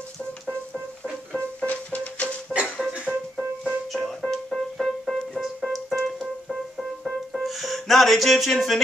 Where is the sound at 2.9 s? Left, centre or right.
Right.